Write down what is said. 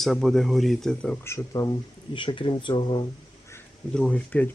Все буде горіти, так що там. І ще крім цього, других 5.